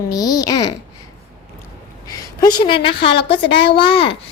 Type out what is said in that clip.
นี้อ่ะ เพราะฉะนั้นนะคะเราก็จะได้ว่า